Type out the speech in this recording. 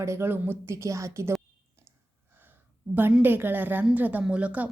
ಪಡೆಗಳು ಮುತ್ತಿಗೆ ಹಾಕಿದವು. ಬಂಡೆಗಳ ರಂಧ್ರದ ಮೂಲಕ.